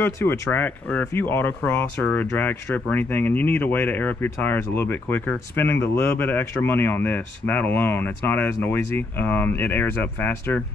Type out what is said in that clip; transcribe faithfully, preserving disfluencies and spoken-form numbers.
Go to a track, or if you autocross or a drag strip or anything and you need a way to air up your tires a little bit quicker, spending the little bit of extra money on this, that alone, it's not as noisy, um, it airs up faster.